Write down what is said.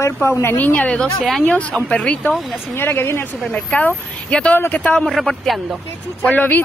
Cuerpo a una niña de 12 años, a un perrito, una señora que viene al supermercado y a todos los que estábamos reporteando. Por lo visto.